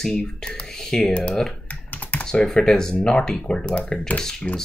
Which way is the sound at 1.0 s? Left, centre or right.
Left.